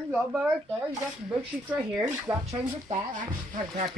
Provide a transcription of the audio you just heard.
You got right there. You got some bed sheets right here. You got change with that. I kind of